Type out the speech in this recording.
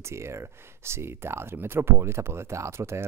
Tjerë, si Teatri Metropolit apo dhe teatrot e.